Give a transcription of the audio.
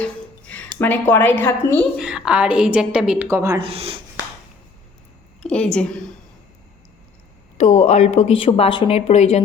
মানে কড়াই ঢাকনি, আর এই যে একটা বেড কভার, এই যে। তো অল্প কিছু বাসনের প্রয়োজন।